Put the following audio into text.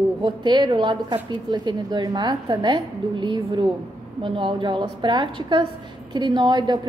Roteiro lá do capítulo Echinodermata, né, do livro Manual de Aulas Práticas. Crinoide é o